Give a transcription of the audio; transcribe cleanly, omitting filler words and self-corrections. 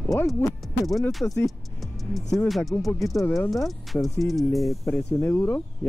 Ay, güey, bueno, esta sí me sacó un poquito de onda, pero sí le presioné duro. Y